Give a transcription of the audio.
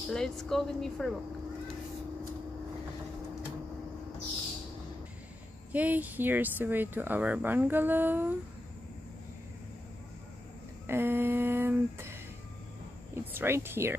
Let's go with me for a walk. Okay, here's the way to our bungalow, and it's right here.